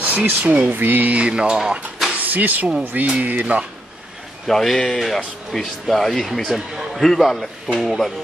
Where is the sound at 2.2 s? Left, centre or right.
Right.